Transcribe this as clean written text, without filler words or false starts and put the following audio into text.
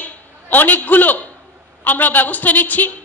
অনেকগুলো আমরা ব্যবস্থা নিচ্ছি।